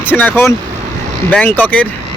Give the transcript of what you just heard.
এখন ব্যাংককের।